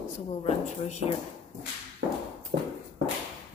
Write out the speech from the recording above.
So we'll run through here.